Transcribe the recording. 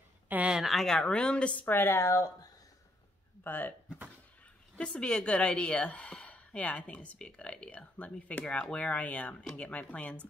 And I got room to spread out, but this would be a good idea. Yeah, I think this would be a good idea. Let me figure out where I am and get my plans.